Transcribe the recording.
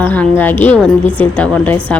ಹಾಗಾಗಿ ಒಂದು ವಿಸಿಲ್ ತಗೊಂಡ್ರೆ ಸಾಕು.